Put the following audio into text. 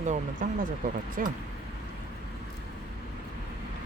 넣으면 딱 맞을 것 같죠?